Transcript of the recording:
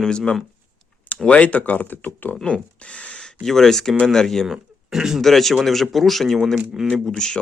Візьмемо Уейта карти, тобто, ну, єврейськими енергіями. До речі, вони вже порушені, вони не будуть.